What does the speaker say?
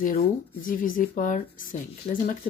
0 divisé par 5. لازم اكتب.